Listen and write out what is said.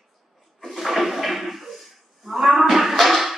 មកមកមក។